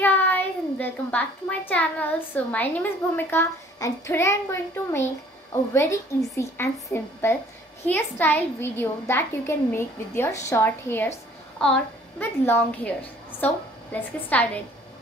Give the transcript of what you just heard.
Guys, and welcome back to my channel. So my name is Bhumika and today I'm going to make a very easy and simple hairstyle video that you can make with your short hairs or with long hairs. So let's get started.